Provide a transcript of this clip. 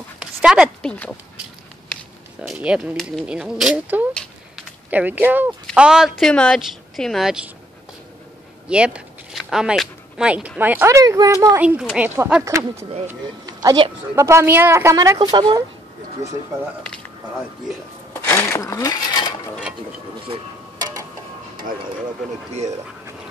Stop it, people. So, yep, I'm zoom in a little. There we go. Oh, too much. Too much. Yep. My other grandma and grandpa are coming today. Oye, papá, mira la cámara, por favor. Aquí es para la tierra. Para la tierra, porque no se caiga, yo voy a poner piedra.